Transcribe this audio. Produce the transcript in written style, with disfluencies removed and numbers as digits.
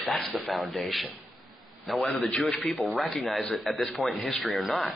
That's the foundation. Now, whether the Jewish people recognize it at this point in history or not,